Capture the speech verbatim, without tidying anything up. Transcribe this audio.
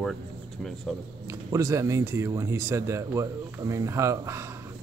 To Minnesota. What does that mean to you when he said that? What I mean, how?